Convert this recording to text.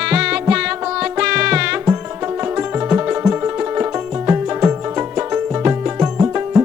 যাবতা।